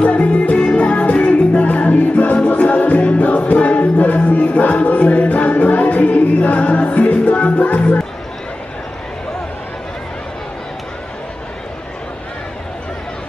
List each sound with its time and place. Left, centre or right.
0.1 s music: left